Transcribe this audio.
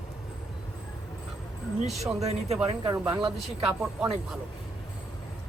নিঃসন্দেহে নিতে পারেন, কারণ বাংলাদেশি কাপড় অনেক ভালো।